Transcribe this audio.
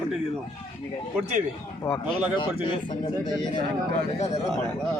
ಕೊಟ್ಟಿದ್ದೀವಿ ನಾವು, ಕೊಡ್ತೀವಿ, ಮೊದಲಾಗ ಕೊಡ್ತೀವಿ. ಸಂಘದಿಂದ ಏನೇನು ಅದೆಲ್ಲ.